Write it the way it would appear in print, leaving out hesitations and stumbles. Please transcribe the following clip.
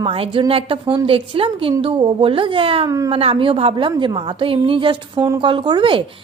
মায়ের জন্য একটা ফোন দেখছিলাম, কিন্তু ও বললো যে মানে আমিও ভাবলাম যে মা তো এমনি just phone call করবে।